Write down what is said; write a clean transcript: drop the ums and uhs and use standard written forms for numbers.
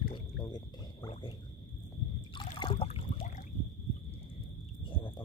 Danggit, malaki. Sana.